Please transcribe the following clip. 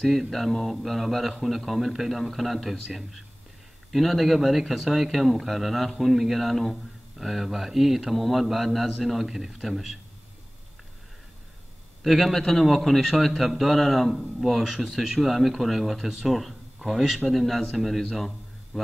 در برابر خون کامل پیدا می‌کنن توصیه می‌شه. اینا دیگه برای کسایی که مکررا خون می‌گیرن و این اهتمامات بعد نزد اینا گرفته می‌شه. دیگه می‌تونه واکنش های تبدار را با شستشو همی کرویات سرخ کاهش بدیم نزد مریضا.